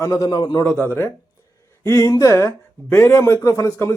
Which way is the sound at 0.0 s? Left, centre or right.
Left.